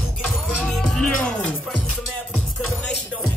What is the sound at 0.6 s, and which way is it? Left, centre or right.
Music, centre.